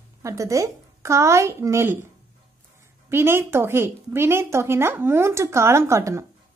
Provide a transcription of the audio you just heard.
அடுத்தது காய் நெல். வினைத்தொகை. வினைத்தொகைனா 3 காலம் காட்டணும்.